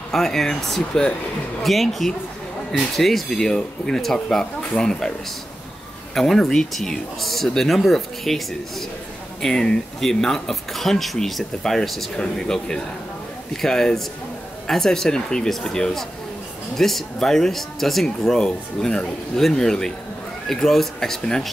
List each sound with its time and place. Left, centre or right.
0.1 s speech: centre
6.1 s speech: centre